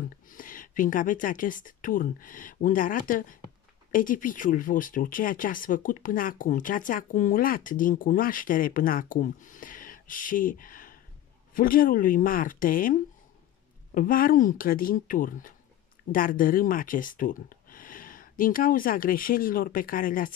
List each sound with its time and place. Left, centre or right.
0.3 s speech: left